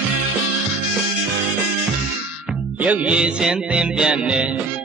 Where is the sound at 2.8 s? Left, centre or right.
Right.